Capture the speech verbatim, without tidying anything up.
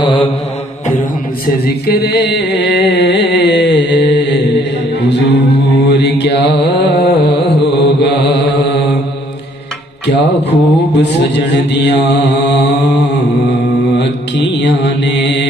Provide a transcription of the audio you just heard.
फिर हमसे जिक्रे हुजूर क्या होगा। क्या खूब सजन दियां अखियां ने।